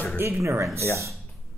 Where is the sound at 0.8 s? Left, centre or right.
Left.